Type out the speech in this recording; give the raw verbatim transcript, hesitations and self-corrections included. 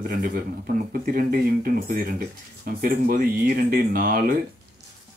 ரெண்டு பெருக்கணும். அப்போ முப்பத்தி ரெண்டு இன்ட்டு முப்பத்தி ரெண்டு நம்ம பெருக்கும்போது ஈ ரெண்டு நாலு.